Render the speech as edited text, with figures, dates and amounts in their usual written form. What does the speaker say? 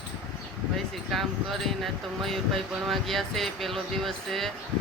પછી કામ કરીને તો મયુરભાઈ ભણવા ગયા છે, પેલો દિવસ છે.